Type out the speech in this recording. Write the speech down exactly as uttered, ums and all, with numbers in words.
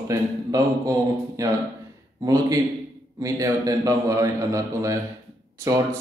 Taukoa ja vlogivideoiden tauon aikana tulee Shorts.